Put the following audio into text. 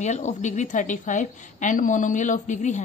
Of degree 35 and monomial of degree.